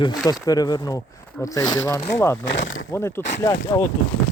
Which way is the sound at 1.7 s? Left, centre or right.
Left.